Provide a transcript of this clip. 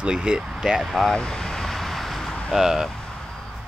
Hit that high.